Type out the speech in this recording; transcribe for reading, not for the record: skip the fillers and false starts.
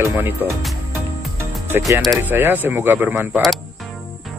Monitor. Sekian dari saya, semoga bermanfaat.